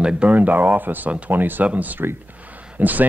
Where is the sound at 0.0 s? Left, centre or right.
Right.